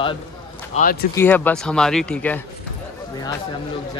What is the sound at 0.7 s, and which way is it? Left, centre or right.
Speech, left.